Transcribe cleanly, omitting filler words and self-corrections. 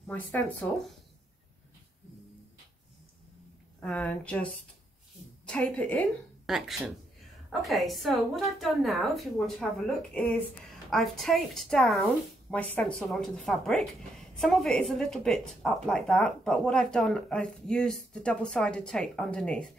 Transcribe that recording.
My stencil and just tape it in. Action. Okay, so what I've done now, if you want to have a look, is I've taped down my stencil onto the fabric. Some of it is a little bit up like that, but what I've done, I've used the double-sided tape underneath.